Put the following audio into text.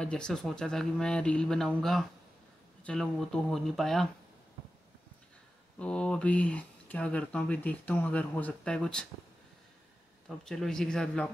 जैसे सोचा था कि मैं रील बनाऊंगा, चलो वो तो हो नहीं पाया। तो अभी क्या करता हूँ, अभी देखता हूँ अगर हो सकता है कुछ। तो अब चलो इसी के साथ ब्लॉग।